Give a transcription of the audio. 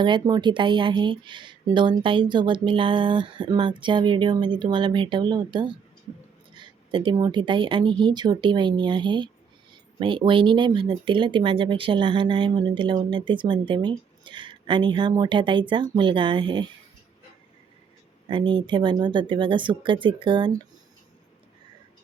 सगळ्यात मोठी ताई आहे. दोन ताईंसोबत मी मागच्या व्हिडिओमध्ये तुम्हाला भेटवलं होतं. तर ती मोठी ताई आणि ही छोटी वहिनी आहे. वहिनी नाही म्हणत तिला, ती माझ्यापेक्षा लहान आहे म्हणून तिला उन्नतीच म्हणते मी. आणि हा मोठ्या ताईचा मुलगा आहे. आणि इथे बनवत होते बघा सुक्कं चिकन.